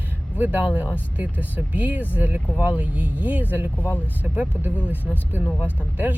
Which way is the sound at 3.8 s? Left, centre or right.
Left.